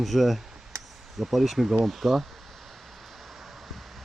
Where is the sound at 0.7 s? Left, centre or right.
Right.